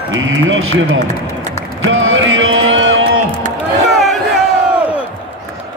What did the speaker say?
I još jednom, Dario.